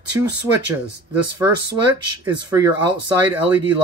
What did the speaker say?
Two switches. This first switch is for your outside LED